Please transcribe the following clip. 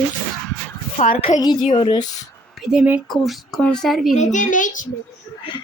Parka gidiyoruz. Pedemek konser veriyor. Ne demek mi?